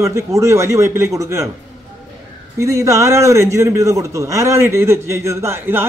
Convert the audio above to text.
വരുത്തി കൂടുതൽ വലിയ പൈപ്പിലേക്ക് കൊടുക്കുകയാണ്. ഇത് ആരാണ് ഒരു എഞ്ചിനീയറിംഗ് ബിരുദം കൊടുത്തത്? ആരാണ് ഇത് ചെയ്തത്? ഇത്?